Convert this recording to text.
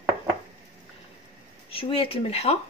شوية الملحة.